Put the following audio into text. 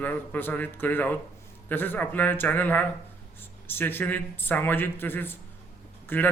प्रसारित करीत आहोत. तसेच आपला चॅनल हा शैक्षणिक, सामाजिक तसेच क्रीडा.